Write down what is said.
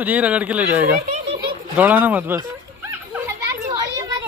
तुझे ही रगड़ के ले जाएगा, दौड़ाना मत बस।